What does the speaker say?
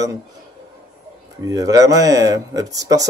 Puis vraiment, un petit personnage.